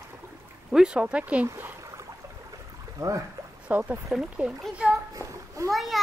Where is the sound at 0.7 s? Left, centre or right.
Centre.